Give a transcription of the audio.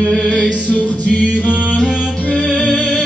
Sortir.